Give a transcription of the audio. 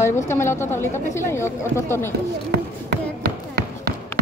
A ver, búscame la otra tablita, Priscila, y otros tornillos.